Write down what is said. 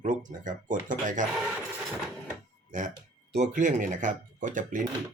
Group นะครับ กดเข้าไปครับ นะตัวเครื่องเนี่ยนะครับก็จะปริ้น